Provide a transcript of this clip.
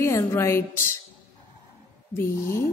And write B.